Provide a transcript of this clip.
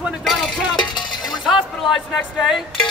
Went to Donald Trump. He was hospitalized the next day.